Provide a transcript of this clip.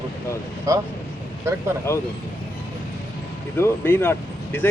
ಹೌದು. ಹಾಂ, ಕರೆಕ್ಟ್ ತಾನೆ? ಹೌದು, ಇದು ಮೇನ್ ಡಿಸೈನ್.